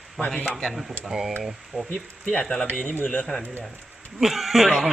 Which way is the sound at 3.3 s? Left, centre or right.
Left.